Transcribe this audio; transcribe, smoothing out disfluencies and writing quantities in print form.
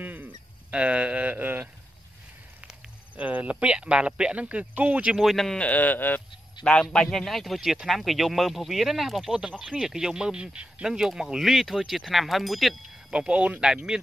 លពាក់បាទលពាក់ហ្នឹងគឺគូជាមួយនឹងដើមបាញ់ញ៉ាញ់ធ្វើជាថ្នាំគេយកមើមរបស់វាណាបងប្អូនទាំងអស់គ្នាគេយកមើមនឹងយកមកលីធ្វើជាថ្នាំហើយមួយទៀតបងប្អូនដែលមាន។